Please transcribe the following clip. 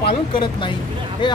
पालन करत नाही. हे.